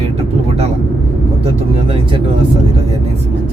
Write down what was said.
ట్రిప్పులు కొట్టాల. కొత్త 900 ఇన్సెంటివ్ వస్తుంది ఈరోజు ఎర్నింగ్స్ మంచి.